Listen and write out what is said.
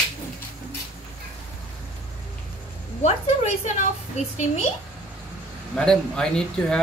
What's the reason of visiting me? Madam, I need to have